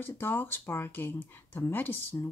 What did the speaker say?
Dogs barking. The medicine.